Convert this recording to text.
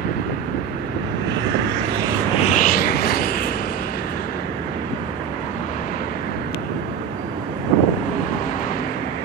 (no speech)